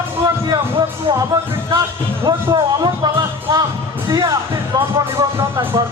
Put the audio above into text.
দিয়ে মোর অমর বিশ্বাস, মোর অমর বালা সব দিয়ে আপনি জন্ম নিবন্ধন।